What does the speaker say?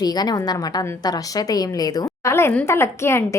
ఫ్రీగానే ఉందన్నమాట. అంత రష్ అయితే ఏం లేదు. అలా ఎంత లక్కీ అంటే.